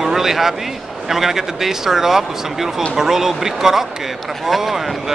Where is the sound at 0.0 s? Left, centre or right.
Centre.